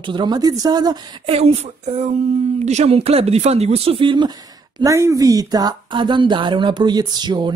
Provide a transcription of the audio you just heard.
Traumatizzata e diciamo un club di fan di questo film la invita ad andare a una proiezione.